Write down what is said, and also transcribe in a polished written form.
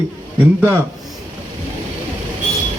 ఎంత.